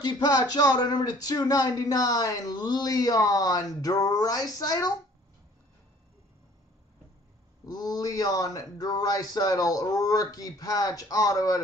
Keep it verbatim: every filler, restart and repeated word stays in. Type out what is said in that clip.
Rookie patch auto number to two ninety-nine, Leon Draisaitl. Leon Draisaitl, rookie patch auto out